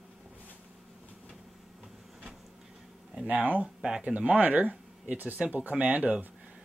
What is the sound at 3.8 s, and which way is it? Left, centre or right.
Speech, right.